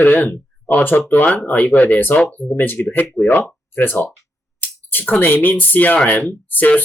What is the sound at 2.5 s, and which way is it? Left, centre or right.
Speech, left.